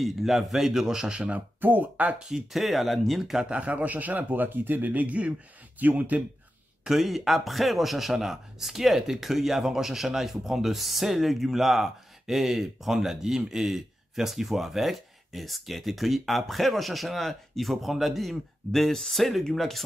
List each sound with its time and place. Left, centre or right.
0.0 s a man's voice: centre; by 1.3 s right
1.6 s a man's voice: right
2.1 s a man's voice: centre
2.6 s speech: centre
3.4 s a man's voice: right
7.0 s speech: centre